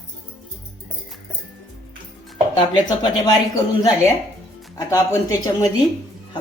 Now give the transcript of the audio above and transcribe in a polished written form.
आता आपल्या चपात्या बारीक करून झाल्या. आता आपण त्याच्यामध्ये हा.